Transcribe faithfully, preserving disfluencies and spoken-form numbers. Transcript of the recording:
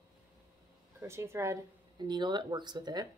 Crochet thread, a needle that works with it.